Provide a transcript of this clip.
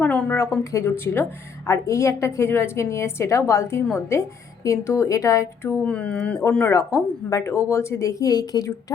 মানে অন্যরকম খেজুর ছিল। আর এই একটা খেজুর আজকে নিয়ে এসছে, এটাও বালতির মধ্যে, কিন্তু এটা একটু অন্যরকম। বাট ও বলছে দেখি এই খেজুরটা।